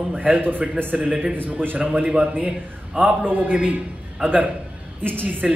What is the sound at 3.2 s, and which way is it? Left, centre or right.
A man's voice, right.